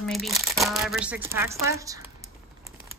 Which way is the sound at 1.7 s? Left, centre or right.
Centre.